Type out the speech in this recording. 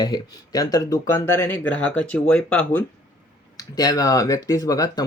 आहे. त्यानंतर दुकानदाराने ग्राहकाचे वय पाहून त्या व्यक्तीस बघा.